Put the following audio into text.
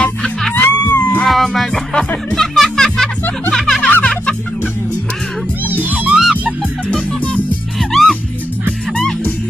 Oh my God.